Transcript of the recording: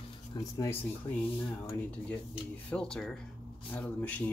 It's nice and clean. Now I need to get the filter out of the machine.